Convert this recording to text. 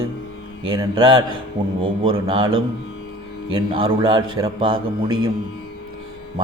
ஏனென்றால் உன் ஒவ்வொரு நாளும் என் அருளால் சிறப்பாக முடியும்.